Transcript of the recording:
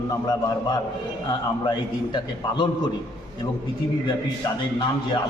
আমরা বারবার আমরা এই দিনটাকে পালন করি এবং পৃথিবীব্যাপী তাদের নাম যে।